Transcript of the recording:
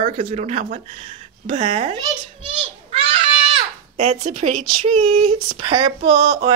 Because we don't have one. But that's a pretty tree. It's purple.